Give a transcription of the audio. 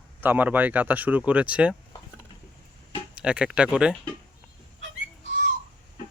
তো আমার ভাই গাঁথা শুরু করেছে এক একটা করে।